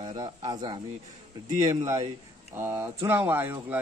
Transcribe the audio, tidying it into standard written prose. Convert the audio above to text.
भएर आज हामी डिएमलाई, चुनाव आयोगलाई।